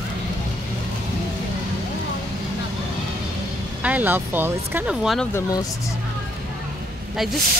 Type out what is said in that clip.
I love fall. It's kind of one of the most, I just